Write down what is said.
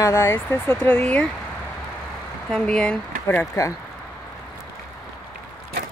Nada, este es otro día también por acá.